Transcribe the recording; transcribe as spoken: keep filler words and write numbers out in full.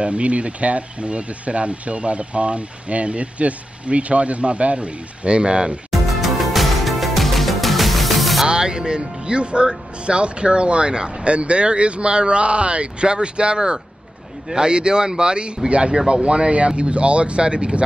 Uh, Minu the cat, and we'll just sit out and chill by the pond, and it just recharges my batteries. Amen. I am in Beaufort, South Carolina, and there is my ride. Trevor Stever. How you doing? How you doing, buddy? We got here about one A M He was all excited because